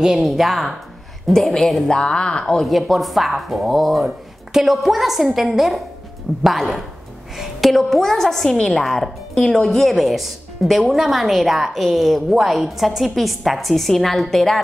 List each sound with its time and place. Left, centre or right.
0.0 s a woman's voice: centre
2.4 s a woman's voice: centre